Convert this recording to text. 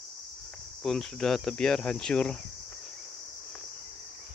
Pun sudah terbiar, hancur.